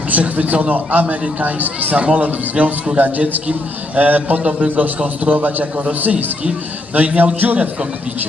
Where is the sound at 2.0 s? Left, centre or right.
Right.